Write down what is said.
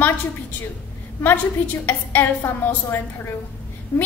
Machu Picchu. Machu Picchu es el famoso en Perú.